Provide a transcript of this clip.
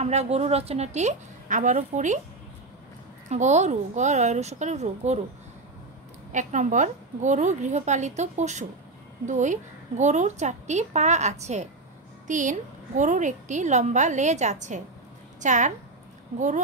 আমরা গরু রচনাটি আবারও পড়ি। গরু, গ রয় রু, গরু। 1 নম্বর, গরু গৃহপালিত পশু। 2, গরুর 4টি পা আছে। 3, গরুর একটি লম্বা লেজ আছে। 4, গরু।